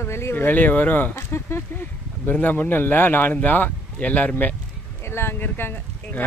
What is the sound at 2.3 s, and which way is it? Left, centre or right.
Speech, left.